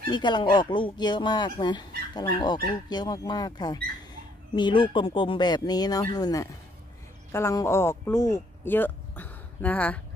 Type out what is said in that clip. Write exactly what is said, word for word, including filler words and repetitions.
นี่กำลังออกลูกเยอะมากนะกำลังออกลูกเยอะมากๆค่ะ มีลูกกลมๆแบบนี้เนาะนู่นน่ะ กำลังออกลูกเยอะ นะคะ